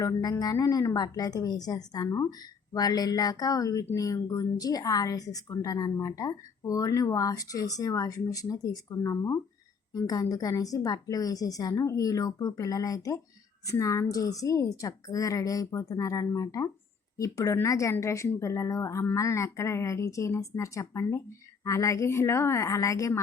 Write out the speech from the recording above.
ఉండంగానే నేను బట్టలు అయితే వేసేస్తాను. వాళ్ళు వెళ్ళాక వీటిని గుంజి ఆరేసేసుకుంటాను అనమాట. ఓన్లీ వాష్ చేసే వాషింగ్ మిషన్ తీసుకున్నాము. ఇంకా అందుకనేసి బట్టలు వేసేసాను. ఈలోపు పిల్లలైతే స్నానం చేసి చక్కగా రెడీ అయిపోతున్నారు అనమాట. ఇప్పుడున్న జనరేషన్ పిల్లలు అమ్మల్ని ఎక్కడ రెడీ చేయనిస్తున్నారు చెప్పండి. అలాగే.